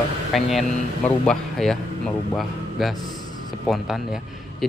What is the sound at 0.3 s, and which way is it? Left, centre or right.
A man's voice, centre.